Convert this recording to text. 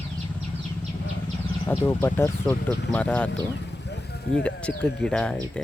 ಅದು butter fruit ಮರ, ಅದು ಈಗ ಚಿಕ್ಕ ಗಿಡ ಇದೆ.